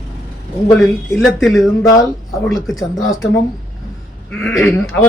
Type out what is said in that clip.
உங்களில் இல்லத்தில் இருந்தால் அவர்களுக்கு சந்திராஷ்டமம்.